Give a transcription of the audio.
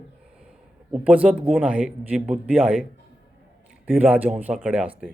उपजत गुण आहे, जी बुद्धी आहे ती राजहंसाकडे असते.